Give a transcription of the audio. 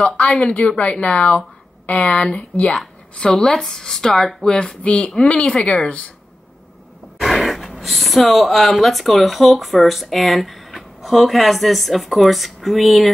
So I'm gonna do it right now, and yeah. So let's start with the minifigures. So let's go to Hulk first, and Hulk has this, of course, green.